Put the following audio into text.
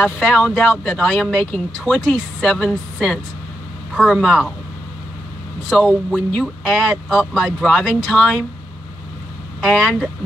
I found out that I am making 27 cents per mile. So when you add up my driving time and